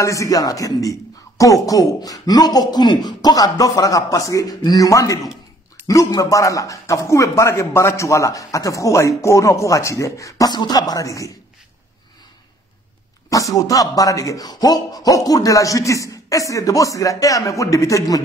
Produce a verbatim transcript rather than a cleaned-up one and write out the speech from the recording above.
Analyse kan ka kɛ nin de ye. Ko ko n'o ko kunu ko ka dɔ fara kan, parce que ɲuman de don. N'u tun bɛ baara la, k'a fɔ k'u bɛ baara kɛ baara cogoya la, a tɛ fɔ ko ayi, ko non, ko ka ci dɛ, parce que u tɛ ka baara de kɛ, parce que u tɛ ka baara de kɛ. Haut haut cour de la justice, est ce que depuis o sigira, e y'a mɛn ko député jumɛn?